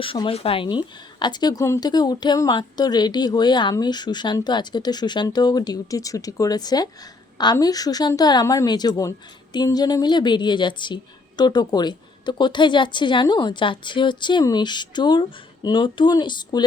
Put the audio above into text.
সময় পাইনি। আজকে ঘুম থেকে উঠে মাত্র রেডি হয়ে আমি, সুশান্ত, আজকে তো সুশান্ত ডিউটি ছুটি করেছে, আমি, সুশান্ত আর আমার মেজো বোন তিনজনে মিলে বেরিয়ে যাচ্ছি টোটো করে। তো কোথায় যাচ্ছি জানো? যাচ্ছি হচ্ছে মিষ্টুর নতুন স্কুলে।